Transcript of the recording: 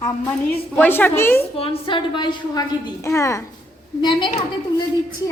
আম্বানির বৈশাখী? Sponsored by সোহাগীদি। হ্যাঁ, ম্যামের হাতে তুলে দিচ্ছি।